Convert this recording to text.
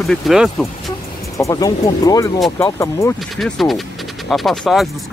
De trânsito para fazer um controle no local que está muito difícil a passagem dos